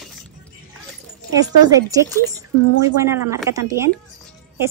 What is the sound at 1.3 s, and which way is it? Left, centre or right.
A woman's voice, centre.